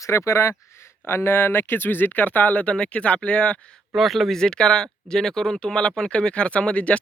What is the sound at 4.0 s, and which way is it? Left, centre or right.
Speech, centre.